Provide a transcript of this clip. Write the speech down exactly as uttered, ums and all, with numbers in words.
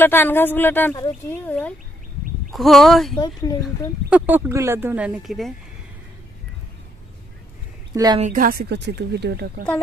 টান, ঘাসগুলো টান। কই ওগুলা ধুনা নাকি রে? আমি ঘাসই করছি, তুই ভিডিওটা কর।